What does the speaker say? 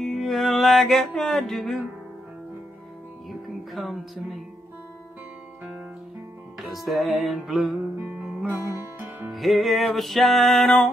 Like I do, you can come to me. Does that blue moon ever shine on?